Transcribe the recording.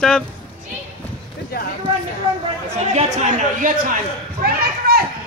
Good job. Make a run, make a run, Brent. So you got time now. You got time. Brent, make a run.